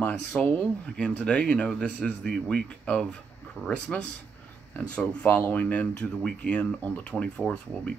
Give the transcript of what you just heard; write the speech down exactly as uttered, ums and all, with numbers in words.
My soul. Again today, you know, this is the week of Christmas. And so following into the weekend on the twenty-fourth will be